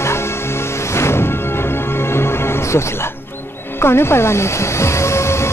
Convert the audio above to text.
सोचला। कोनो परवाह नहीं।